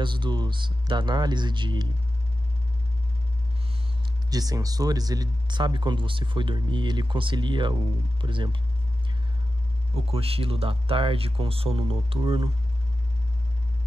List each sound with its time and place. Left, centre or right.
0.0 s speech: centre
4.3 s speech: centre
10.1 s speech: centre